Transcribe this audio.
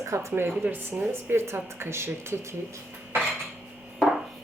Katmayabilirsiniz. Bir tatlı kaşığı kekik.